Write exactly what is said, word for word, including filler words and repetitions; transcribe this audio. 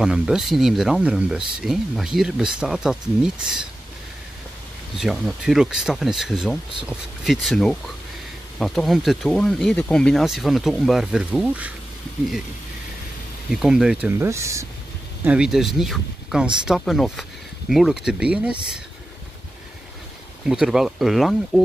Van een bus, je neemt een andere bus. Hè? Maar hier bestaat dat niet. Dus ja, natuurlijk, stappen is gezond, of fietsen ook. Maar toch om te tonen, hè, de combinatie van het openbaar vervoer. Je, je komt uit een bus en wie dus niet kan stappen of moeilijk te been is, moet er wel lang